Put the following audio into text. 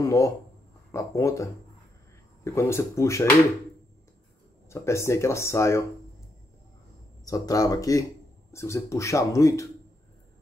Um nó na ponta. E quando você puxa ele, essa pecinha aqui ela sai, ó. Essa trava aqui, se você puxar muito,